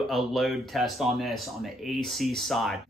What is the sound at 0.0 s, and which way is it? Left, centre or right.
Speech, centre.